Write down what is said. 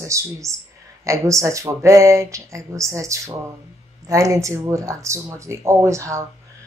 Accessories. I go search for bed, I go search for dining table and so much. They always have.